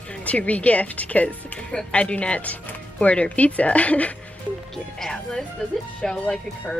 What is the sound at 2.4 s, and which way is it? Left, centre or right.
Speech, left.